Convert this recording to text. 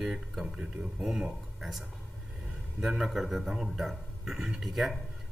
Complete your homework, ऐसा। Then मैं कर देता हूँ डन, ठीक है।